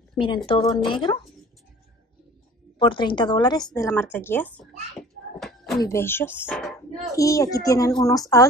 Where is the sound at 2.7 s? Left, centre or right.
Centre.